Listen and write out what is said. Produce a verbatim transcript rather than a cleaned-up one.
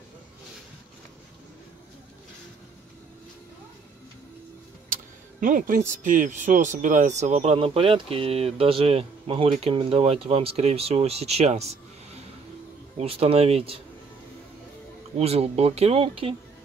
Ну, в принципе, все собирается в обратном порядке. И даже могу рекомендовать вам, скорее всего, сейчас установить узел блокировки.